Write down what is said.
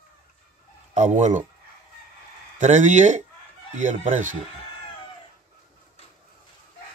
Abuelo. 310 y el precio.